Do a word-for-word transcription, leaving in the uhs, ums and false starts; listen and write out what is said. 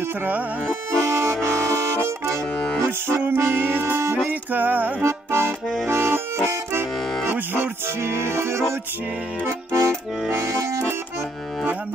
Ветра, пусть шумит река, пусть журчит ручей. Я.